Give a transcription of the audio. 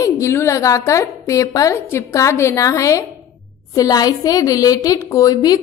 Glue लगाकर paper चिपका देना है। सिलाई से रिलेटेड कोई भी